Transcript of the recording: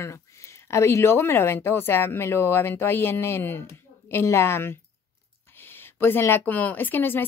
No. Y luego me lo aventó, o sea, me lo aventó ahí en la, pues en la como, es que no es